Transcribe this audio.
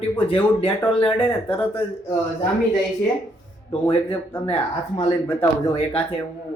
ટીપું જેવું ડેટોલને અડે ને તરત જ જામી જાય છે. તો હું એક તમને હાથમાં લઈને બતાવું. જો એક હાથે હું.